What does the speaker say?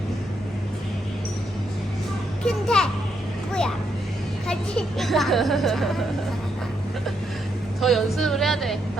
근데 뭐야? 가지지가 않잖아. 더 연습을 해야 돼.